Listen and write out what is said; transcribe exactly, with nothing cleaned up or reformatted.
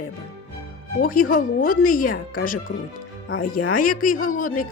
Ох і голодний я, каже Круть. А я який голодний.